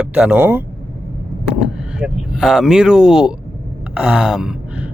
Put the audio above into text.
చెప్తాను. మీరు.